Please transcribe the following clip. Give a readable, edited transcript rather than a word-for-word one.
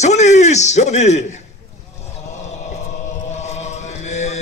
Johnny, Johnny.